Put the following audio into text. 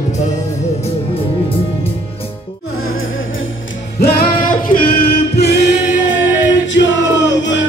Like a bridge over.